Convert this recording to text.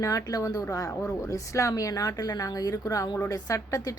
நாட்டில் வந்து ஒரு ஒரு ஒரு இஸ்லாமிய நாட்டில் நாங்கள் இருக்கிறோம். அவங்களுடைய சட்டத்திட்ட.